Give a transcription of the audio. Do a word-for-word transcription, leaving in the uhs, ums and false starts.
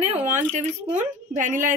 One table spoon vanilla.